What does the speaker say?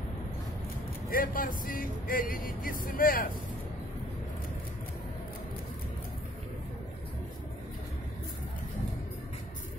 Έπαρση ελληνικής σημαίας.